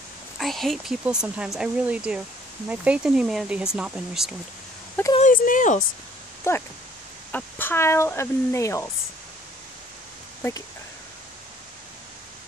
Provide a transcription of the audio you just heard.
I hate people sometimes. I really do. My faith in humanity has not been restored. Look at all these nails. Look. A pile of nails. Like,